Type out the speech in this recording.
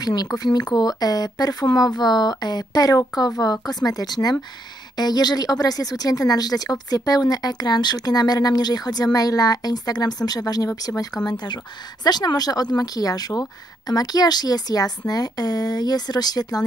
Filmiku perfumowo-perełkowo-kosmetycznym. Jeżeli obraz jest ucięty, należy dać opcję pełny ekran. Wszelkie namiary na mnie, jeżeli chodzi o maila, Instagram są przeważnie w opisie bądź w komentarzu. Zacznę może od makijażu. Makijaż jest jasny, jest rozświetlony.